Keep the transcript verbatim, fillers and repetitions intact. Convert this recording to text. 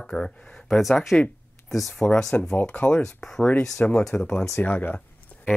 But it's actually, this fluorescent Vault color is pretty similar to the Balenciaga.